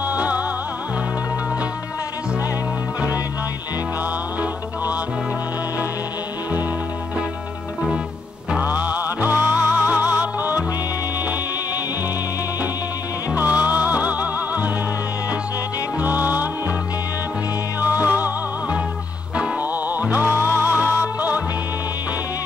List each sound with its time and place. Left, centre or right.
0.0 s music: right
8.5 s music: right
13.3 s music: right
16.0 s music: right
17.7 s music: right
19.6 s music: right
20.7 s music: right